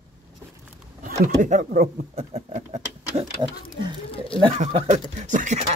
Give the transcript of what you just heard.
Royal Chrome.